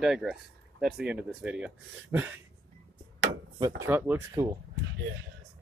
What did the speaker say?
Digress. That's the end of this video. But the truck looks cool. Yeah, it does.